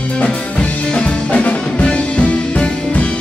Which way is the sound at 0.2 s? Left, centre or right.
Left.